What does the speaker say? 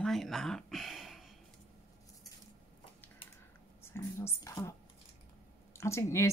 Like that. So I just put, I didn't use